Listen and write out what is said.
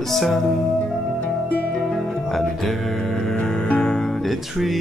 The sun under the tree.